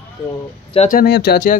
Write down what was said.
तो चाचा नहीं, अब चाचा।